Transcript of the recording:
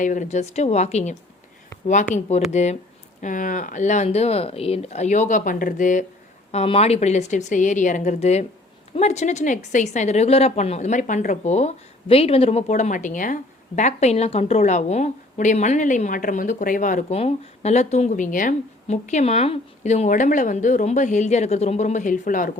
Just walking போகிறது, எல்லாம் வந்து யோகா பண்ணுறது, மாடிப்படியில் ஸ்டெப்ஸில் ஏறி இறங்குறது, இந்த மாதிரி சின்ன சின்ன எக்ஸசைஸ் தான். இது ரெகுலராக பண்ணணும். இது மாதிரி பண்ணுறப்போ வெயிட் வந்து ரொம்ப போட மாட்டீங்க, பேக் பெயின்லாம் கண்ட்ரோல் ஆகும், உங்களுடைய மனநிலை மாற்றம் வந்து குறைவாக இருக்கும், நல்லா தூங்குவீங்க. முக்கியமாக இது உங்கள் உடம்புல வந்து ரொம்ப ஹெல்த்தியாக இருக்கிறது ரொம்ப ரொம்ப ஹெல்ப்ஃபுல்லாக இருக்கும்.